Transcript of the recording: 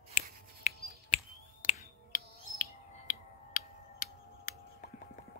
(no speech)